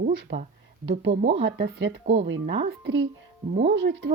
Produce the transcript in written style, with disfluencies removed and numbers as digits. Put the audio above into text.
Дружба, допомога та святковий настрій можуть.